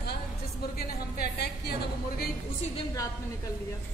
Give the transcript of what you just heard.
जिस मुर्गे ने हम पे अटैक किया था वो मुर्गे उसी दिन रात में निकल लिया।